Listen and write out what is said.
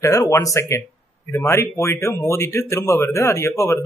1 second. இது மாதிரி போயிட்டு மோதிட்டு திரும்ப வருது. அது எப்போ வருது?